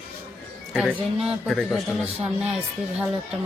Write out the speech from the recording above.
তার জন্য প্রতিবেদনের সামনে আসছি ভালো একটা।